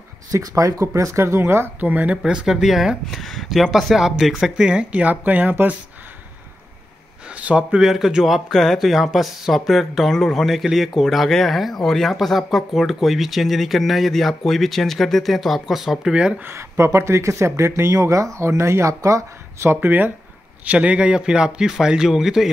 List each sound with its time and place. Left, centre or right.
0.3 s speech: right
1.4 s speech: right
1.8 s speech: right
2.2 s a man's voice: centre
4.6 s speech: centre; by 5.7 s right
7.2 s speech: right
7.8 s speech: centre
16.1 s a man's voice: centre
16.5 s speech: right
19.7 s speech: right
20.6 s a man's voice: right; by 22.5 s centre